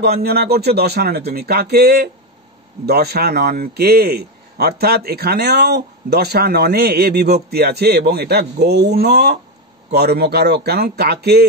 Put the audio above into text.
গঞ্জনা করছো দশাননে তুমি, কাকে? দশাননকে। অর্থাৎ এখানেও দশাননে এ বিভক্তি আছে এবং এটা গৌণ কর্মকারক, কারণ কাকে?